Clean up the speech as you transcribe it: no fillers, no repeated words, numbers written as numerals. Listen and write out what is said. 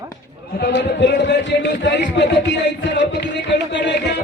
आता मात्र खोलवर चेंडू स्टायलिश पद्धतीने, इन्साइड पद्धतीने खेळून काढलाय.